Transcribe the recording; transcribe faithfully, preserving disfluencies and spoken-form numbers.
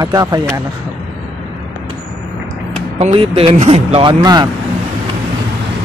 เจ้าพระยานะครับ ต้องรีบเดินหน่อยร้อนมาก